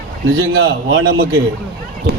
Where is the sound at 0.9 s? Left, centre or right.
Right.